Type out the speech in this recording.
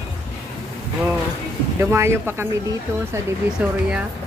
Oh, dumayo pa kami dito sa Divisoria.